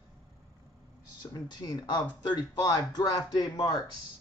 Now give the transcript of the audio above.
17 of 35 draft day marks.